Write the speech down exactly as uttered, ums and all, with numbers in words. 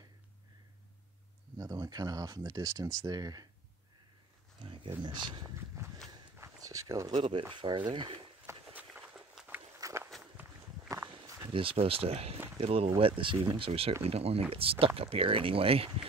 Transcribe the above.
Another one kind of off in the distance there. My goodness. Let's just go a little bit farther. It is supposed to get a little wet this evening, so we certainly don't want to get stuck up here anyway.